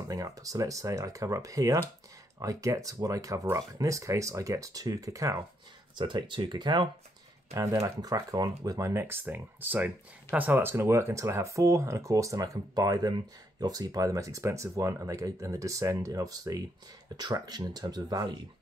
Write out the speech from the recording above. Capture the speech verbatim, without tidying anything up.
Something up. So let's say I cover up here, I get what I cover up. In this case, I get two cacao. So I take two cacao, and then I can crack on with my next thing. So that's how that's gonna work until I have four, and of course then I can buy them. You obviously buy the most expensive one, and they go and they descend in obviously attraction in terms of value.